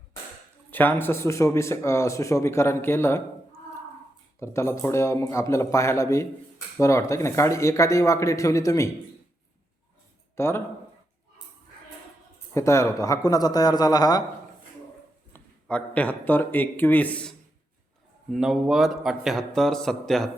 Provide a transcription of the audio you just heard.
छानसं सुशोभीकरण केलं तर त्याला थोडं मग आपल्याला पाहायला बी बरं वाटतं की नाही. काडी एखादी वाकडी ठेवली तुम्ही तर हे तयार होतं. हा कुणाचा तयार झाला? हा 78 21 90 78 77.